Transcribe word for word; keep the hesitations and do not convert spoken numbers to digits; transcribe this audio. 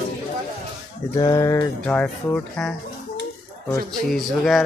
इधर dry fruit हैं और चीज़ वगैरह।